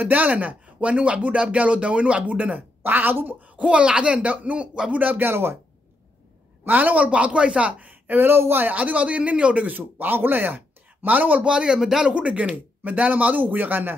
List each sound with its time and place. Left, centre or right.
0.0 s speech: right
0.7 s speech: right
2.8 s a woman's voice: right
3.5 s speech: right
4.9 s speech: right
5.2 s speech: right
6.6 s speech: right
8.2 s speech: right
8.7 s speech: right
9.8 s speech: right
11.4 s speech: right
11.8 s speech: centre
12.1 s speech: right